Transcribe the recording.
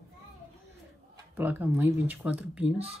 Placa-mãe 24 pinos.